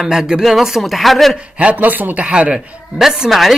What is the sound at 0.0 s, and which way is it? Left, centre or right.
Speech, centre.